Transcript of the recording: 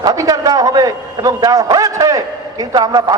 অধিকার দেওয়া হবে এবং দেওয়া হয়েছে, কিন্তু আমরা।